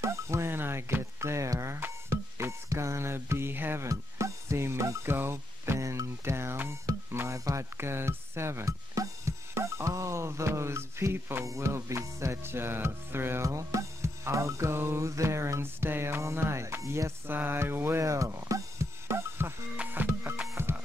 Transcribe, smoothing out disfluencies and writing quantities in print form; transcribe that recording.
When I get there, it's gonna be heaven. See me gulping down my vodka 7. All those people will be such a thrill. I'll go there and stay all night. Yes, I will.